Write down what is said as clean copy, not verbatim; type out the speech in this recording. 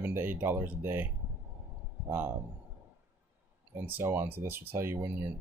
to $8 a day, and so on. So this will tell you when